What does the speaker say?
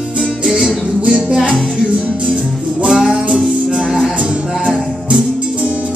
And you went back to the wild side of life.